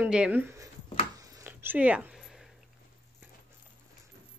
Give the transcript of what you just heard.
Dim. So yeah.